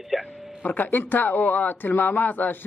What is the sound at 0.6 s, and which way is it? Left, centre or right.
Speech, left.